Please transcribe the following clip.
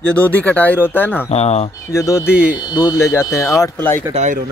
जो दोधी का टायर होता है ना, हाँ, जो दोधी दूध ले जाते हैं, 8 प्लाई का टायर होना।